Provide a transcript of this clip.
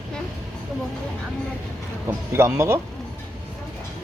응? 이거 먹어? 안 먹어. 그럼 이거 안 먹어?